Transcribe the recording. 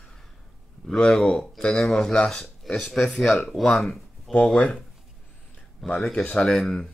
Luego tenemos las Special One Power, ¿vale? Que salen.